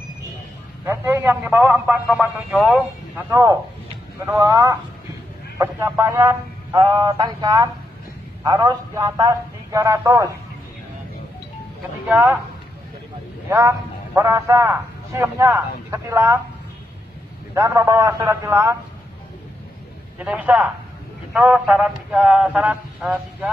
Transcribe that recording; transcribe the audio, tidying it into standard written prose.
Rating yang di bawah 4,7, satu. Kedua, pencapaian tarikan harus di atas 300. Ketiga, yang merasa SIM-nya ketilang dan membawa surat tilang tidak bisa. Itu syarat tiga.